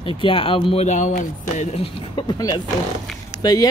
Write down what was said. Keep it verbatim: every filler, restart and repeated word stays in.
You can't have more than one side. So yeah.